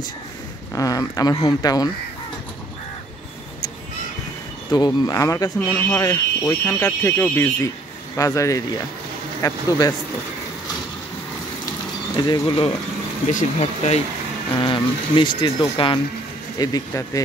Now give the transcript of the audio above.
আমার home town. তো আমার কাছে মনে হয় ওইখানকার থেকেও বিজি বাজার এরিয়া, এত ব্যস্ত। এই যেগুলো বেশিরভাগটাই মিষ্টির দোকান এদিকটাতে।